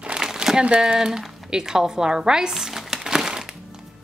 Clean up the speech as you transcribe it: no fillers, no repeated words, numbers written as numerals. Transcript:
And then a cauliflower rice.